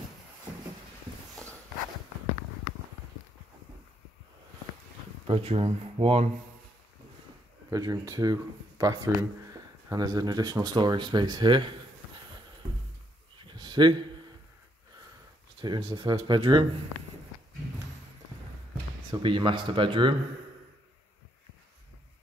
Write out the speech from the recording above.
Bedroom 1, bedroom 2, bathroom, and there's an additional storage space here. As you can see. Let's take you into the first bedroom. This will be your master bedroom.